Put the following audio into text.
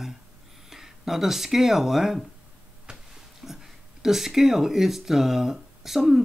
Now the scale is the some.